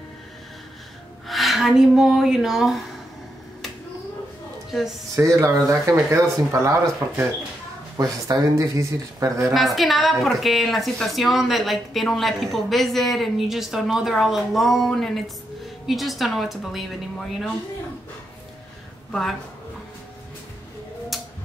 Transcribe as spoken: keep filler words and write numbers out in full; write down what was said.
Ánimo, you know. Just Sí, la verdad que me quedo sin palabras porque pues está bien difícil perder a Más que nada gente. Porque en la situación that like they don't let people visit and you just don't know, they're all alone and it's you just don't know what to believe anymore, you know. But.